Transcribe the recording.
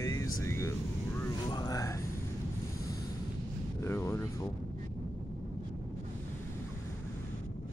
Amazing. They're wonderful.